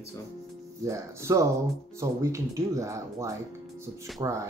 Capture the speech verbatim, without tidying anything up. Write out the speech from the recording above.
So Yeah, so so we can do that, like, subscribe.